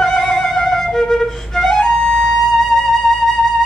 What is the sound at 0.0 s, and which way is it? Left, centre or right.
Flute, centre.